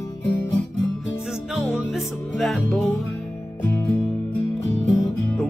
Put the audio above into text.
Says, don't listen to that boy. The